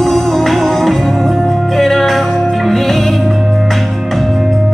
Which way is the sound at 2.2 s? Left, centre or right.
Left.